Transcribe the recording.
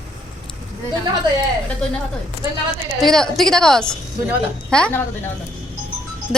তুই কিতা কস? হ্যাঁ?